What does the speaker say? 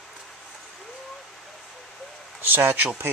Satchel.